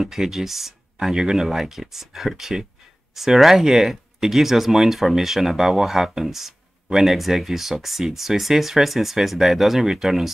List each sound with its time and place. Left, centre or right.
0.0 s speech: centre